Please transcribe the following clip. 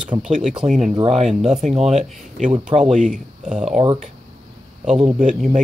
Completely clean and dry and nothing on it, it would probably arc a little bit, and you may